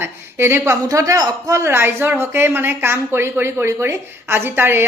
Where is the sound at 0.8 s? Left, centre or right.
Right.